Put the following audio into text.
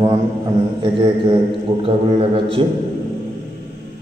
আমি একে একে গুটকাগুলি লাগাচ্ছি।